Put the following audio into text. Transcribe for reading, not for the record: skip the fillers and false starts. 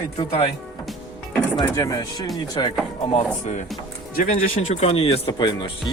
I tutaj znajdziemy silniczek o mocy 90 koni, jest to pojemność.